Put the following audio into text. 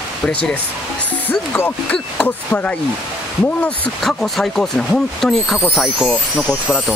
嬉しいです。すごくコスパがいい。ものす過去最高ですね。本当に過去最高のコスパだと。